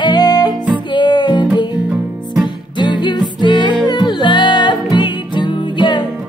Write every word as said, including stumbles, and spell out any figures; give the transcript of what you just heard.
Asking is, do you still love me? Do you?